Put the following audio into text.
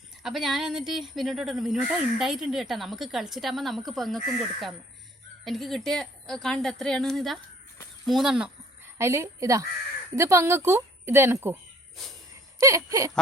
അപ്പം ഞാൻ എന്നിട്ട് വിനോട്ടോട് പറഞ്ഞു, വിനോട്ട ഉണ്ടായിട്ടുണ്ട് കേട്ടോ, നമുക്ക് കളിച്ചിട്ടാകുമ്പോൾ നമുക്ക് പെങ്ങൾക്കും കൊടുക്കാമെന്ന്. എനിക്ക് കിട്ടിയ കണ്ട് എത്രയാണെന്ന് ഇതാ 3 എണ്ണം. അതിൽ ഇതാ ഇത് പെങ്ങൾക്കും ഇത് എനക്കും.